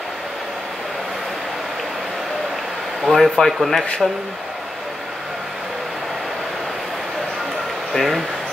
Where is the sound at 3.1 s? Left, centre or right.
Centre.